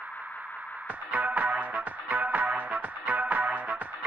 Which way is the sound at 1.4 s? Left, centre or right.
Right.